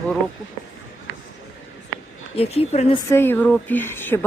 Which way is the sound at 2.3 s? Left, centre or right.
Left.